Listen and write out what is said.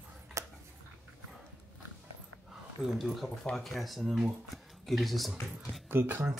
We're gonna do a couple podcasts and then we'll get into some good content.